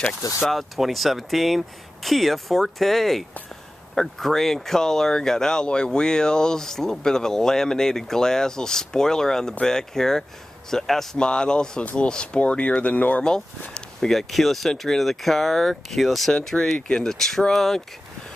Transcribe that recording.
Check this out, 2017 Kia Forte. They're gray in color, got alloy wheels, a little bit of a laminated glass, a little spoiler on the back here. It's an S model, so it's a little sportier than normal. We got keyless entry into the car, keyless entry in the trunk.